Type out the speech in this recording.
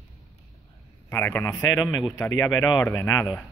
Para conoceros me gustaría veros ordenados.